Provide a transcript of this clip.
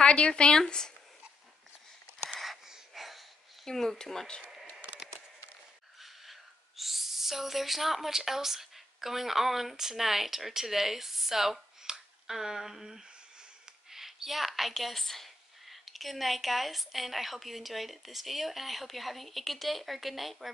Hi to your fans. You move too much. So there's not much else going on tonight or today, so yeah, I guess good night, guys, and I hope you enjoyed this video, and I hope you're having a good day or good night wherever.